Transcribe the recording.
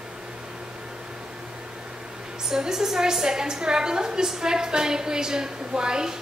So this is our second parabola described by an equation y